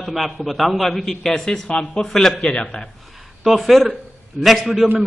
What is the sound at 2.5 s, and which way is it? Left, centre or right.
Speech, left.